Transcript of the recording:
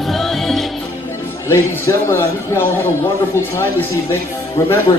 Ladies and gentlemen, I hope you all had a wonderful time this evening. Remember,